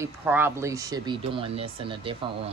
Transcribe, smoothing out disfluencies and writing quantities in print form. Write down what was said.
Probably should be doing this in a different room.